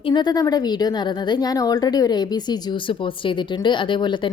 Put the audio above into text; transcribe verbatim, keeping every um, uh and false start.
ഇന്നത്തെ നമ്മുടെ വീഡിയോ എന്ന് പറയുന്നത്, ഞാൻ ഓൾറെഡി ഒരു A B C juice post ചെയ്തിട്ടുണ്ട്. അതേപോലെ തന്നെ.